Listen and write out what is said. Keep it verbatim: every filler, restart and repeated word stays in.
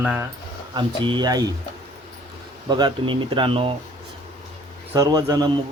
ना आमची आई. बघा तुम्ही मित्रांनो, सर्वजण.